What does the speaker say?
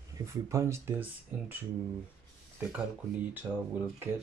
If we punch this into the calculator, we'll get